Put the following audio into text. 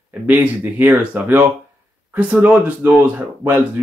Amazing to hear and stuff, you know. Christopher Nolan just knows how well to do.